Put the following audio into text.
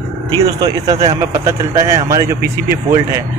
ठीक है दोस्तों, इस तरह से हमें पता चलता है हमारे जो PCB fault है।